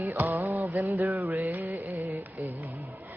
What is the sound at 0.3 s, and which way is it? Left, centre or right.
Music, right.